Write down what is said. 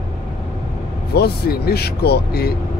Vozi Miško i